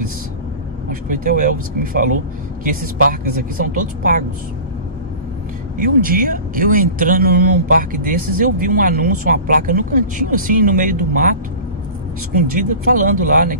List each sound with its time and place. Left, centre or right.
0.8 s speech: right
5.8 s speech: right
12.4 s speech: right